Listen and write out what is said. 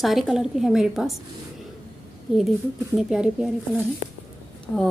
सारे कलर के हैं मेरे पास। ये देखो कितने प्यारे प्यारे कलर हैं। और।